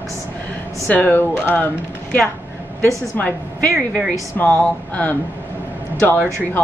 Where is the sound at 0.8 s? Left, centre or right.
Left.